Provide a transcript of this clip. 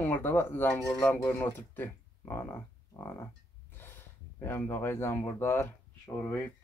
Burada zamburlam görünüp oturtdy. Mana, mana. Benim de zamburdar, şorbayıp.